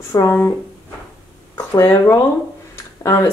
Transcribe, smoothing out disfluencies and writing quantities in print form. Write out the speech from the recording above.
From Clairol.